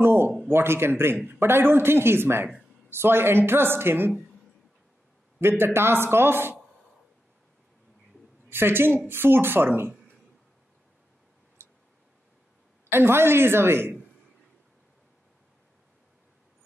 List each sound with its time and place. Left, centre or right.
0.0 s a sound: right
0.5 s speech: right
5.4 s speech: right
8.5 s speech: right
11.6 s tick-tock: right
12.9 s speech: right